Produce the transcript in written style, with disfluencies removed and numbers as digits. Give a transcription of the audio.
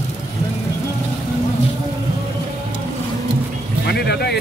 Mane dada.